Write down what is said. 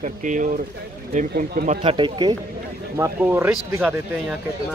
करके और हेमकुंड पे मत्था टेक के हम आपको रिस्क दिखा देते हैं यहाँ कितना।